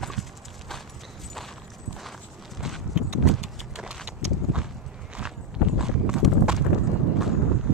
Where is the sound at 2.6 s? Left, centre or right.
Centre.